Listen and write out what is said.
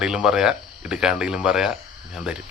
പറയാ, എടുക്കാണ്ടെങ്കിലും പറയാ, ഞാൻ തരും.